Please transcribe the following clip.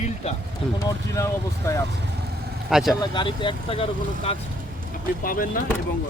গ্রিলটা এখন অরিজিনাল অবস্থায় আছে। আচ্ছা। ইনশাআল্লাহ গাড়িতে এক টাকার কোনো কাজ আপনি পাবেন না এবং।